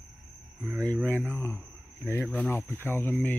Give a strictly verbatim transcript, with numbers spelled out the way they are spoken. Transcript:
Well, they ran off. They didn't run off because of me.